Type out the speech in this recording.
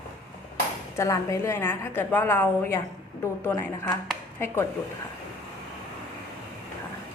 จะรันไปเรื่อยนะ ถ้าเกิดว่าเราอยากดูตัวไหนนะคะ ให้กดหยุดค่ะ